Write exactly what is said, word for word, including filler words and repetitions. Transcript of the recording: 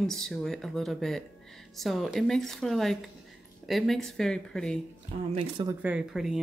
To it a little bit. So it makes for like, it makes very pretty, um, makes it look very pretty.